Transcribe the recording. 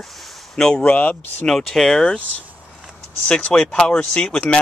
No rubs, no tears. Six-way power seat with